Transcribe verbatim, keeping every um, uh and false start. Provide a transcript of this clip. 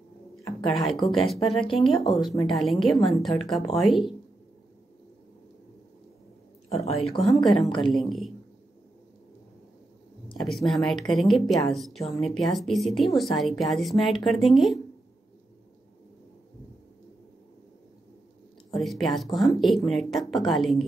अब कढ़ाई को गैस पर रखेंगे और उसमें डालेंगे one third cup oil और ऑयल को हम गरम कर लेंगे। अब इसमें हम ऐड करेंगे प्याज। जो हमने प्याज पीसी थी वो सारी प्याज इसमें ऐड कर देंगे और इस प्याज को हम एक मिनट तक पका लेंगे।